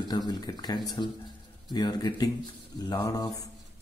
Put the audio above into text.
Term will get cancelled. We are getting ln of